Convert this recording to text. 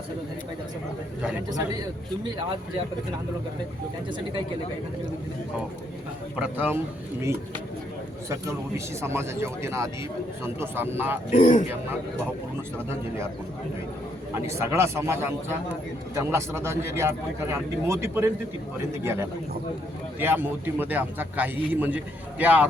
सजा झाली पाहिजे असं म्हणतात. त्यांच्यासाठी तुम्ही आज ज्या पद्धतीने आंदोलन करताय, त्यांच्यासाठी काय केलं काय? हो, प्रथम मी सकल ओबीसी समाजाच्या वतीनं आधी संतोष अण्णा देशमुख यांना भावपूर्ण श्रद्धांजली अर्पण करतोय आणि सगळा समाज आमचा त्यांना श्रद्धांजली अर्पण करण्या अगदी मोतीपर्यंत तिथपर्यंत गेलेला आहे. त्या मोतीमध्ये आमचा काहीही म्हणजे त्या.